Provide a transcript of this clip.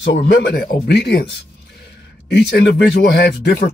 So remember that obedience. Each individual has different